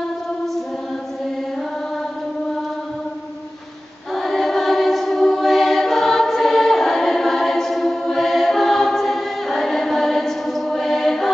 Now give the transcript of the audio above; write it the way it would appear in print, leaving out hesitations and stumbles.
Her er bare to evate, her er bare to evate, her er bare to.